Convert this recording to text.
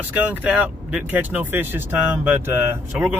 Skunked out, didn't catch no fish this time, but so we're going.